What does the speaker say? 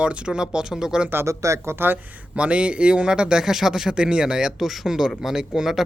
Georgette ওড়না পছন্দ করেন তাদের তো এক কথায় মানে এই ওড়নাটা দেখার সাথে সাথে নিয়ে নেয়, এত সুন্দর। মানে ওড়নাটা।